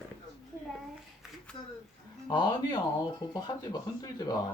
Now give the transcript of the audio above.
아니야, 그거 하지 마. 흔들지 마.